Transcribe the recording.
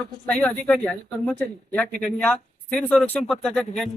कुठलाही अधिकारी आणि कर्मचारी या ठिकाणी या स्थिर संरक्षण पथकाच्या ठिकाणी.